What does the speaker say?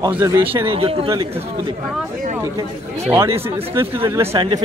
Observation है जो total Eclipse को देखना है, ठीक है। और इस इक्लिप्स के ज़रिए साइंटिफिक।